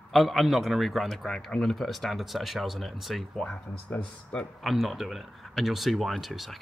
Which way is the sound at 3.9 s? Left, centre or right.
Left.